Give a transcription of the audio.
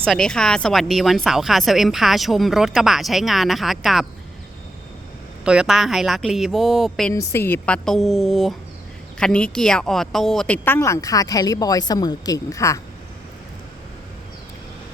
สวัสดีค่ะ สวัสดีวันเสาร์ค่ะเซลเอ็มพาชมรถกระบะใช้งานนะคะกับ Toyota Hilux Revo เป็น 4 ประตู คันนี้เกียร์ออโต้ติดตั้งหลังคาแคลิบอยเสมอเก๋งค่ะ